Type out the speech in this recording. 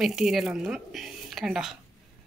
Material ഒന്ന് കണ്ടോ.